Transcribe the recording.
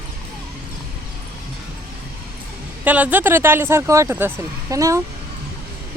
त्याला जत्रेत आल्यासारखं वाटत असेल का नाही हो?